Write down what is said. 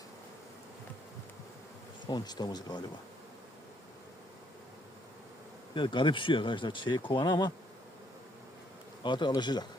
Son çıtamız galiba. Biraz garipsiyor arkadaşlar şey kovanı ama artık alışacak.